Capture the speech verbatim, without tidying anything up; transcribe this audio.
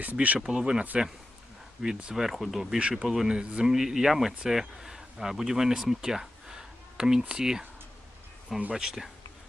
Більша половина — це від зверху до більшої половини землі ями, це будівельне сміття. Камінці, вон, бачите.